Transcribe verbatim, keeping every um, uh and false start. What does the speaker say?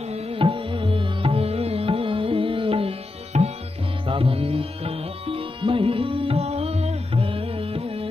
सावन का महीना है।